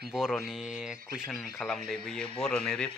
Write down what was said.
बर'नि कुइसन खालामदो, बियो बर'नि।